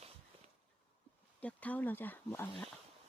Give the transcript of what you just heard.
จักเฒ่าแล้วจ้ะ บ่เอาละ